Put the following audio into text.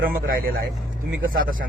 आक्रमक राहिलेला आहे. तुम्ही कसं आता शांत?